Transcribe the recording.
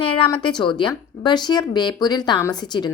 17-ാമത്തെ ചോദ്യം, ബഷീർ ബേപ്പൂരിൽ താമസിച്ചിരുന്ന.